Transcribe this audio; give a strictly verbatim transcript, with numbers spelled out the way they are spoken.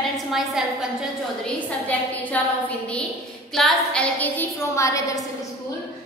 Friends, myself Kanchan Chaudhary, subject teacher of Hindi, class L K G from Arya Darshan School.